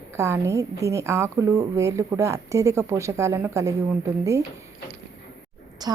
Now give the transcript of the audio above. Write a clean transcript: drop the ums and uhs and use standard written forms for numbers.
కానీ దీని ఆకులు, వేర్లు కూడా అత్యధిక పోషకాలను కలిగి ఉంటుంది.